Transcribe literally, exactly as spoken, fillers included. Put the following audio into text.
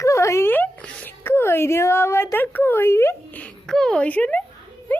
কই রে, কই রে বাবাটা, কই রে, কই শোনা।